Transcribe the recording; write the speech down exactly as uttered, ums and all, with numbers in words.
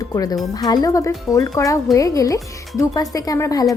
করে দেবো। ভালোভাবে ফোল্ড করা হয়ে গেলে দুপাশ থেকে আমরা ভালো।